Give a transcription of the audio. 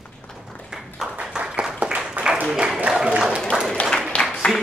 Sí.